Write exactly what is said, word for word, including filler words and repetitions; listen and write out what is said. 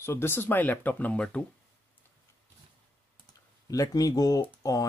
So this is my laptop number two. Let me go on.